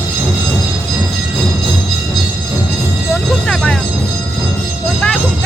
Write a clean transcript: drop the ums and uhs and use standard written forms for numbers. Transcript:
दोन घुमताय बाया, दोन बाया घुमताय.